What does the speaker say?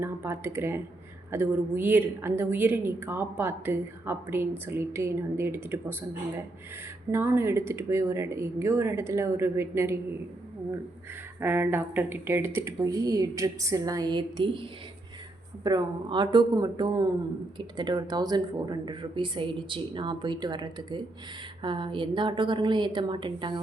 நான் பார்த்துக்கிறேன், அது ஒரு உயிர், அந்த உயிரை நீ காப்பாற்று அப்படின்னு சொல்லிட்டு என்னை வந்து எடுத்துகிட்டு போக சொன்னாங்க. நானும் எடுத்துகிட்டு போய் எங்கேயோ ஒரு இடத்துல ஒரு வெட்னரி டாக்டர்கிட்ட எடுத்துகிட்டு போய் ட்ரிப்ஸ் எல்லாம் ஏற்றி, அப்புறம் ஆட்டோவுக்கு மட்டும் கிட்டத்தட்ட ஒரு 1400 ருபீஸ் ஆகிடுச்சி நான் போயிட்டு வர்றதுக்கு. எந்த ஆட்டோக்காரங்களும் ஏற்ற மாட்டேன்ட்டாங்க.